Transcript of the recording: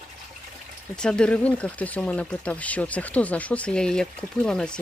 Ця деревинка, хтось у мене питав, що це. Хто знає, що це, я її як купила на цій.